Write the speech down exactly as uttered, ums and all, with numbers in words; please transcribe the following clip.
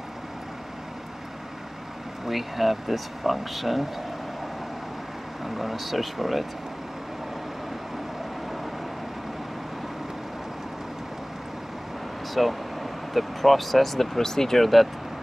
We have this function. I'm gonna search for it. So the process, the procedure that